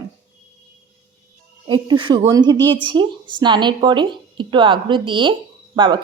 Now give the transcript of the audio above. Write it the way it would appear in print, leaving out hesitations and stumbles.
একটু সুগন্ধি দিয়েছি, স্নানের পরে একটু আগ্রহ দিয়ে বাবাকে।